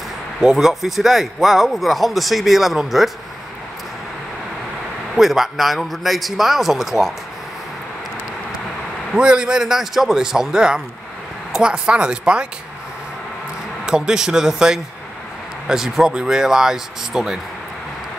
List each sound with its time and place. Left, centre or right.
0.4 s speech: centre
5.1 s speech: centre
9.1 s speech: centre
13.8 s speech: centre